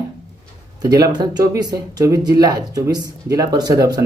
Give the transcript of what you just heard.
तो जिला परिषद 24 है, 24 जिला है, 24 जिला परिषद है। ऑप्शन।